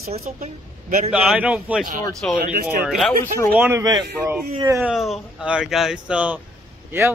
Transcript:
Swordsoul player? Better than I don't play Swordsoul anymore. That was for one event, bro. Yeah. Alright, guys. So, yeah,